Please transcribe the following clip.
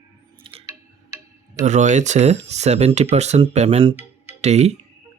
রয়েছে 70% পেমেন্টেই।